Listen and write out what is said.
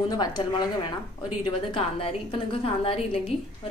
3 വറ്റൽമുളക് വേണം, ഒരു 20 കാന്താരി. ഇപ്പം നിങ്ങൾക്ക് കാന്താരി ഇല്ലെങ്കിൽ ഒരു